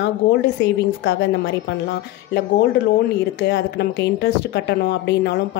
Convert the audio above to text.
Gold சேவிங்ஸ்க்காக இந்த மாதிரி பண்ணலாம். இல்லை கோல்டு லோன் இருக்குது, அதுக்கு நமக்கு இன்ட்ரெஸ்ட் கட்டணும் அப்படின்னாலும்.